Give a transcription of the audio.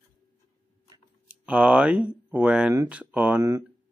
I went on.